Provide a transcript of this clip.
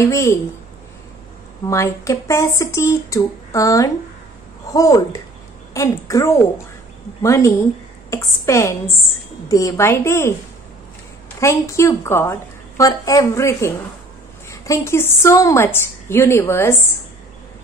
Way. My capacity to earn, hold, and grow money expands day by day. Thank you, God, for everything. Thank you so much, universe.